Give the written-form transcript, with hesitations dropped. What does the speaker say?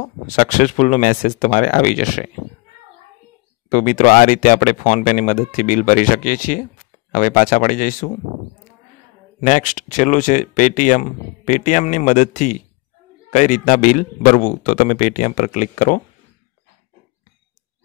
સક્સેસફુલનો message તમારે આવી જશે. તો મિત્રો, આ રીતે આપણે ફોનપેની મદદથી બિલ ભરી શકીએ છીએ. હવે પાછા પડી જઈશું. નેક્સ્ટ છેલ્લું છે પેટીએમ. પેટીએમની મદદથી કઈ રીતના બિલ ભરવું? તો તમે પેટીએમ પર ક્લિક કરો.